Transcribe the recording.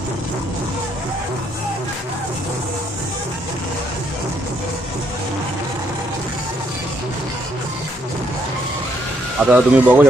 आता तुम्ही बघू.